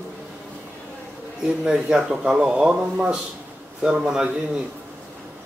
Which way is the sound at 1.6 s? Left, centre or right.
Centre.